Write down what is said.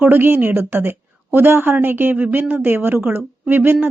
ಕೊಡುಗೆ ನೀಡುತ್ತದೆ. ಉದಾಹರಣೆಗೆ, ವಿಭಿನ್ನ ದೇವರುಗಳು ವಿಭಿನ್ನ.